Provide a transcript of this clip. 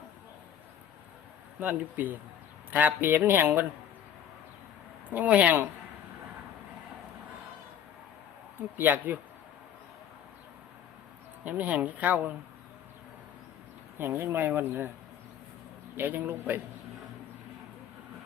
นอนอยู่เปล ถ้าเปลมันแห้งก่อน ยังบ่แห้ง ยังเปียกอยู่ ยังไม่แห้งจักคราว แห้งจักหน่อยก่อนนะ เดี๋ยวจั่งลงไป